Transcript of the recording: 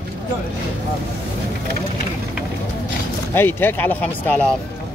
اي تك على 5000.